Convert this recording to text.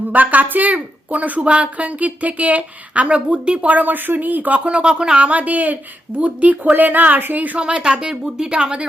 বা কাছের কোনো শুভাকাঙ্ক্ষীর থেকে আমরা বুদ্ধি পরামর্শ নিই। কখনো কখনো আমাদের বুদ্ধি খোলে না, সেই সময় তাদের বুদ্ধিটা আমাদের।